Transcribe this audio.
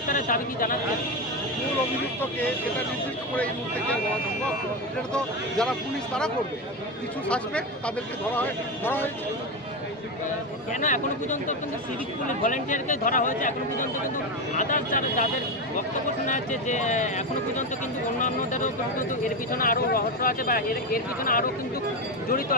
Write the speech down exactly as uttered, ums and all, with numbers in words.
গ্রেপ্তারের দাবি কি জানাচ্ছেন? মূল অভিযুক্তকে সেটা নির্দিষ্ট করে এই মুহূর্তে কি আর বলা সম্ভব? সেটা তো যারা পুলিশ তারা করবে। কিছু সাসপেক্ট তাদেরকে ধরা হয় ধরা হয়েছে। কেন এখনো পর্যন্ত কিন্তু সিভিক পুলিশ ভলেন্টিয়ারকে ধরা হয়েছে, এখনো পর্যন্ত কিন্তু আদার্স যারা যাদের বক্তব্য শোনা যাচ্ছে যে এখনো পর্যন্ত কিন্তু অন্যান্যদেরও কিন্তু এর পিছনে আরও রহস্য আছে বা এর এর পিছনে আরও কিন্তু জড়িত।